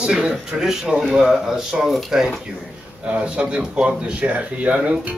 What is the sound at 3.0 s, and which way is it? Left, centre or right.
Speech, centre.